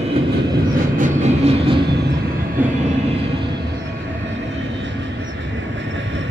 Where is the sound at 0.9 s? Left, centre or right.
Right.